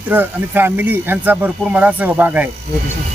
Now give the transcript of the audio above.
मित्र आणि फॅमिली यांचा भरपूर मला सहभाग आहे.